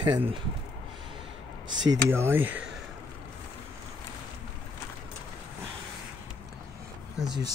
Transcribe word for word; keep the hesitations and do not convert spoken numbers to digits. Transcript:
ten C D I. As you